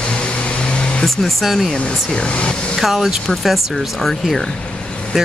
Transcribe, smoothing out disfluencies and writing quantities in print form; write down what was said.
The Smithsonian is here. College professors are here.